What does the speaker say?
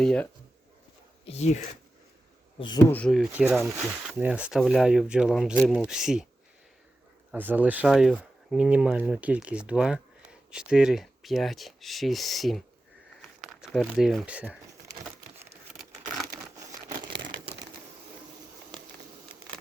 Я їх зужую, ті рамки, не оставляю бджолам зиму всі, а залишаю мінімальну кількість 2, 4, 5, 6, 7. Тепер дивимося.